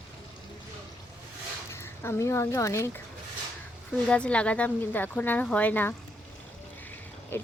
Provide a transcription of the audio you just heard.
আমিও আগে অনেক ফুল গাছ লাগাতাম, কিন্তু এখন আর হয় না।